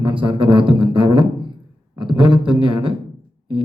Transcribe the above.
റഹ്മാൻ സാറിന്റെ ഭാഗത്തു നിന്ന് ഉണ്ടാവണം. അതുപോലെ തന്നെയാണ് ഈ